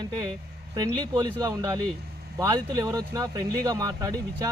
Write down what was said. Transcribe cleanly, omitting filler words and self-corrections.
అంటే ఫ్రెండ్లీ పోలీసుగా ఉండాలి. బాధితులు ఎవరు వచ్చినా ఫ్రెండ్లీగా మాట్లాడి విచారణ.